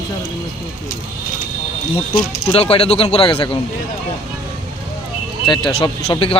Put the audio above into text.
মোট টোটাল কয়টা দোকান করা গেছে এখন? চারটা। সবটা কি?